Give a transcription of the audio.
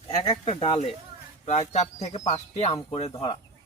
এক একটা ডালে প্রায় 4 থেকে 5টি আম করে ধরা।